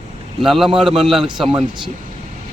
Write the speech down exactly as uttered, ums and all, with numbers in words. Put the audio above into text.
నల్లమాడ మండలానికి సంబంధించి.